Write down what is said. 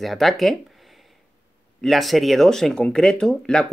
De ataque, la serie 2 en concreto, la